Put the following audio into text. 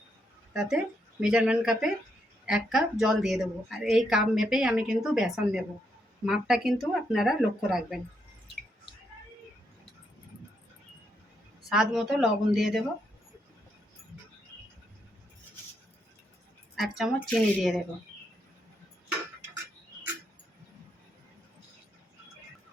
তাতে মেজারমেন্ট কাপে 1 কাপ জল দিয়ে দেবো। আর এই কাপ মেপেই আমি কিন্তু বেসন দেবো। মাপটা কিন্তু আপনারা লক্ষ্য রাখবেন। স্বাদ মতো লবণ দিয়ে দেব, 1 চামচ চিনি দিয়ে দেব।